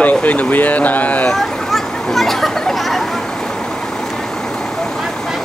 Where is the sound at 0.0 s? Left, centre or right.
Left.